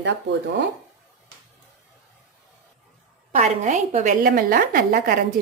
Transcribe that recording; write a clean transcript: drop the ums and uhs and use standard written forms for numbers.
போதும். பாருங்க, இப்போ வெல்லமெல்லாம் நல்லா கரைஞ்சி.